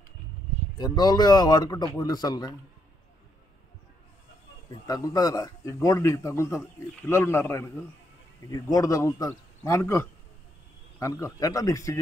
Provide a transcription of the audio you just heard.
ఎన్ని రోజులు వాడుకుంటా పోలీసు వాళ్ళని? నీకు తగులుతుందిరా ఈ గోడ, నీకు తగులుతుంది. ఈ పిల్లలు ఉన్నారు ఆయనకు, నీకు ఈ గోడ తగులుతుంది. మానుకో, మానుకో. ఎట్లా నీకు సిగ్గు?